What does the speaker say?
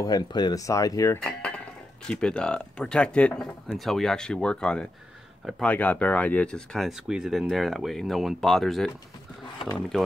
Go ahead and put it aside here. Keep it protected until we actually work on it. I probably got a better idea, just kind of squeeze it in there, that way no one bothers it. So let me go